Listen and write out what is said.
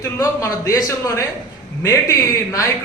మన దేశంలోనే మేటి నాయకుడు.